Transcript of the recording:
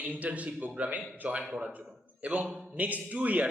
Internship প্রোগ্রামে join করার জন্য। এবং নেক্সট 2 ইয়ার্স।